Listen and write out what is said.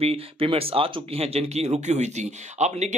Payments आ चुकी हैं जिनकी रुकी हुई थी। अब।